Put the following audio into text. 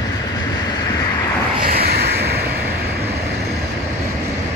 (no speech)